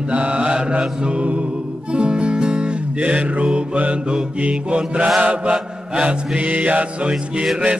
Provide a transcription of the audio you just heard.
Arrasou, derrubando o que encontrava, as criações que